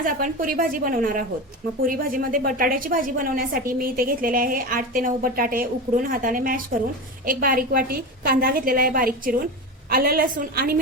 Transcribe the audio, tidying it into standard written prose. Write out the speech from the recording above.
आज आपण पुरी भाजी बनवणार आहोत. मग पुरी भाजीमध्ये बटाट्याची भाजी बनवण्यासाठी मी इथे घेतलेले आहे 8 ते 9 बटाटे उकडून हाताने मॅश करून, एक बारीक वाटी कांदा घेतलेला आहे बारीक चिरून, आलं लसूण आणि.